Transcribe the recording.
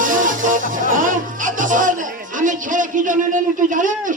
হ্যাঁ? আমি ছেড়ে কি জন্য নিলি তুই জানিস?